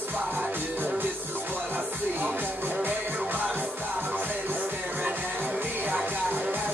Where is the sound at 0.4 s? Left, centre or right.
Right.